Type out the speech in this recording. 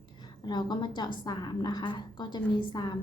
เราก็มาเจาะ 3 นะคะ ก็จะมี 3